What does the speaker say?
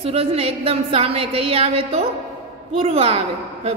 સૂરજને એકદમ સામે કઈ આવે? તો પૂર્વ આવે. હવે.